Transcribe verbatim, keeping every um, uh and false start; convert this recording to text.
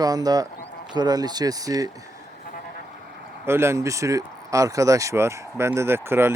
Anda kraliçesi ölen bir sürü arkadaş var. Bende de kraliçe.